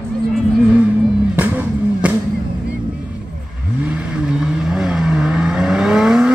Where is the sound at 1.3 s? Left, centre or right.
Right.